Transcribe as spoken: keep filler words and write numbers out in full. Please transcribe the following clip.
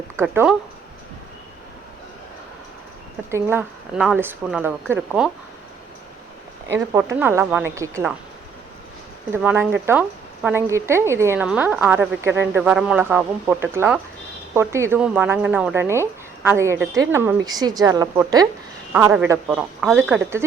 இருக்கட்டும். பார்த்திங்களா, நாலு ஸ்பூன் அளவுக்கு இருக்கும். இது போட்டு நல்லா வணக்கிக்கலாம். இது வணங்கட்டும். வணங்கிட்டு இதையை நம்ம ஆற வைக்க ரெண்டு வரமிளகாவும் போட்டுக்கலாம். போட்டு இதுவும் வணங்கின உடனே அதை எடுத்து நம்ம மிக்சி ஜாரில் போட்டு ஆற விட போகிறோம். அதுக்கு அடுத்தது.